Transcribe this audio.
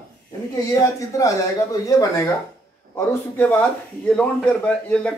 यानी कि ये H इधर आ जाएगा तो ये बनेगा, और उसके बाद ये लोन पेयर, ये।